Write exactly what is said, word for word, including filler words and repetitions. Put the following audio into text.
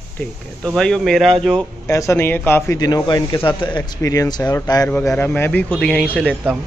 ठीक है, तो भाई वो मेरा जो ऐसा नहीं है, काफ़ी दिनों का इनके साथ एक्सपीरियंस है और टायर वगैरह मैं भी खुद यहीं से लेता हूँ।